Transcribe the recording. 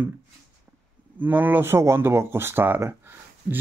Non lo so quanto può costare.